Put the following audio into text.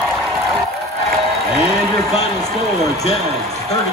And your final score, Jags 30.